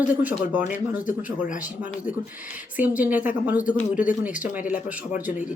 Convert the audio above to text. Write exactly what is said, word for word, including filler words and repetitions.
দেখুন, সকল বর্ণের মানুষ দেখুন, সকল রাশির মানুষ দেখুন, সেম জেন্ডারে থাকা মানুষ দেখুন, উইডো দেখুন, extra marital affair, সবার জন্য।